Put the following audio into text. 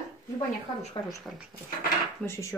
Любаня, хорош, хорош, хорош, хорош. Мы же еще.